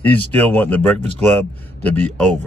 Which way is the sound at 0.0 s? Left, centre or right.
Centre.